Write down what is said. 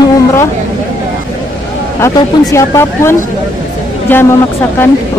Umroh ataupun siapapun, jangan memaksakan.